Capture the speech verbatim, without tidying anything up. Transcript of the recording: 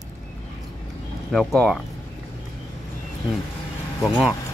แล้วก็ อืมถั่วงอก